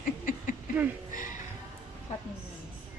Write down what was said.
Cut mo muna.